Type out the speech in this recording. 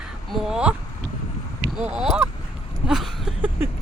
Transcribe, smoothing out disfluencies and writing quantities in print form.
หมู หมู